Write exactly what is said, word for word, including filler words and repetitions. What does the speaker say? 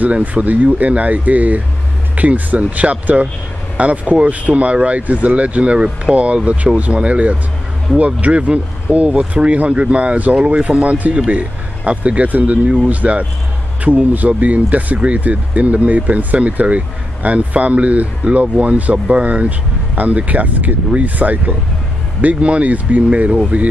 President for the U N I A Kingston chapter. And of course, to my right is the legendary Paul the Chosen One Elliott, who have driven over three hundred miles all the way from Montego Bay after getting the news that tombs are being desecrated in the May Pen Cemetery and family loved ones are burned and the casket recycled. Big money is being made over here.